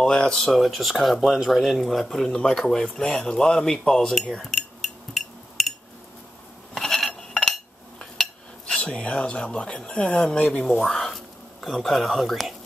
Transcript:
All that, so it just kind of blends right in when I put it in the microwave. Man, a lot of meatballs in here. Let's see, how's that looking? Maybe more, because I'm kind of hungry.